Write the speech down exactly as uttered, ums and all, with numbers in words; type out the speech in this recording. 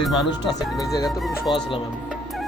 মানুষটা আছে কিনা। এই জায়গাতে এতটুকু শোয়া ছিলাম আমি।